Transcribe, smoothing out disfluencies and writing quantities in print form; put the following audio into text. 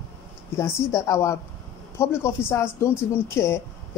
You can see that our public officers don't even care.